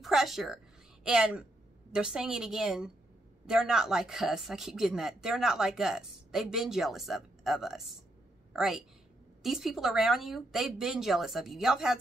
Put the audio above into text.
Pressure. And they're saying it again. They're not like us. I keep getting that. They're not like us. They've been jealous of us, right? These people around you, they've been jealous of you. Y'all have had